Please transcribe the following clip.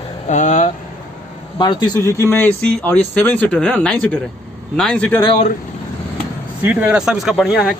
Maruti Suzuki में AC, और ये 7 सीटर है ना, 9 सीटर है, 9 सीटर है। और सीट वगैरह सब इसका बढ़िया है।